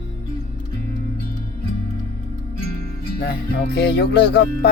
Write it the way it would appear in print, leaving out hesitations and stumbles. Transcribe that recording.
นะโอเค ยกเลิกก็ไป